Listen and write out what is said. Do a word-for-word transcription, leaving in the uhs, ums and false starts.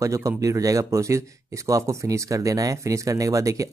जो कंप्लीट हो जाएगा प्रोसेस, इसको आपको फिनिश कर देना है। फिनिश करने के बाद देखिए।